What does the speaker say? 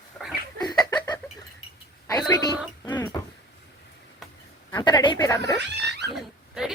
Hi Sweety. అంతా ready అయిపోయారు అందరూ?